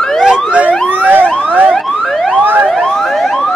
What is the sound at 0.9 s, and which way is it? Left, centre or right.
Emergency vehicle, right.